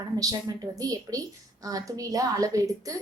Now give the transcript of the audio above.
Measurement வந்து எப்படி துணியில் அளவு எடுத்து.